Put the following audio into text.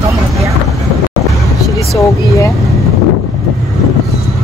कम हो गया। श्री सो गई है।